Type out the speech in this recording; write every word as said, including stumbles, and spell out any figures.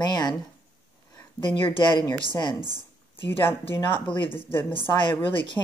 Man, then you're dead in your sins. If you don't, do not believe that the Messiah really came,